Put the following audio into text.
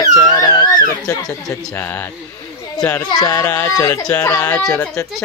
Chara, chara, cha, cha, cha, cha. Chara, chara, chara, chara, chara, cha, cha.